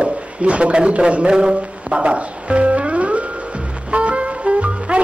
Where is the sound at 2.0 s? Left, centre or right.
Right.